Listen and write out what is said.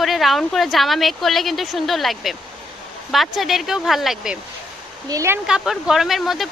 করে রাউন্ড করে জামা মেক করলে কিন্তু সুন্দর লাগবে, বাচ্চাদেরকেও ভাল লাগবে। লিলিয়ান কাপড় গরমের মধ্যে।